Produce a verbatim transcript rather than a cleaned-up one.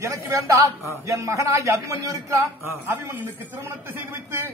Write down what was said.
எனக்கு வேண்டாம். என் மகனாகி அபிமன்யு இருக்கிறான். அபிமன்யுக்கு திருமணத்தை செய்து வைத்து.